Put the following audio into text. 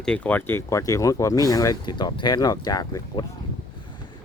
เจกอดเจกอดเจหัวกว่ามีอย่างไรสิตอบแทนนอกจากได้กด